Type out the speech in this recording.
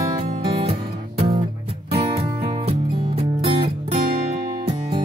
(no speech)